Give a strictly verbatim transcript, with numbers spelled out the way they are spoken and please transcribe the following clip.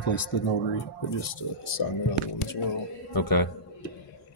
Place the notary, but just to sign that other one as well. Okay.